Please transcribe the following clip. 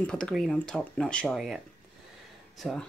And put the green on top, not sure yet. So